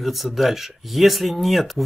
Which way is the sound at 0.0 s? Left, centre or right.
Centre.